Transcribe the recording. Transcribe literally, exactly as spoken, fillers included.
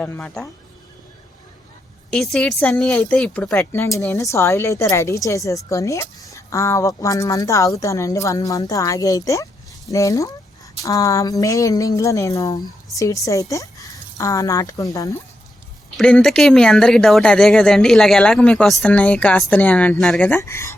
అనమాట. ఈ సీడ్స్ అన్నీ అయితే ఇప్పుడు పెట్టనండి నేను. సాయిల్ అయితే రెడీ చేసేసుకొని ఒక వన్ మంత్ ఆగుతానండి. వన్ మంత్ ఆగి అయితే నేను మే ఎండింగ్లో నేను సీడ్స్ అయితే నాటుకుంటాను. ఇప్పుడు ఇంతకీ మీ అందరికీ డౌట్ అదే కదండి, ఇలాగ ఎలాగ మీకు వస్తున్నాయి కాస్తున్నాయి అని అంటున్నారు కదా.